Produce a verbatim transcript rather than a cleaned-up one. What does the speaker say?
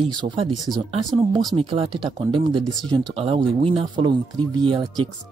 So far this season, Arsenal boss Mikel Arteta condemned the decision to allow the winner following three V A R checks.